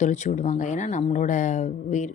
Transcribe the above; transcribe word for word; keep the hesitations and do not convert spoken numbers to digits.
தெளித்து விடுவாங்க. ஏன்னா நம்மளோட வீ.